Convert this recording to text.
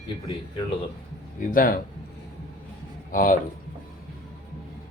இப்படி எழுதணும். இதுதான் 6.